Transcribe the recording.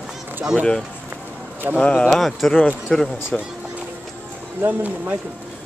ወደ ጥሩ ጥሩ ሀሳብ። ለምን ማይክል?